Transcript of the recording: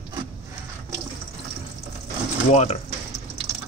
Water.